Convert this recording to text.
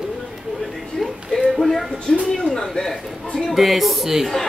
これで約12分なんで、冷水。